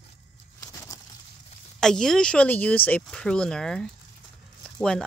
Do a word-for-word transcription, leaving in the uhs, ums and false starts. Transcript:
I usually use a pruner when